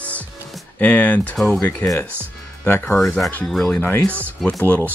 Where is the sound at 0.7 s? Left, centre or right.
Left.